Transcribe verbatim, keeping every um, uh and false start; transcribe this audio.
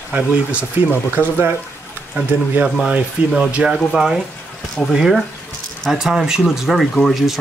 I believe it's a female because of that. And then we have my female Jagovi over here. At times she looks very gorgeous.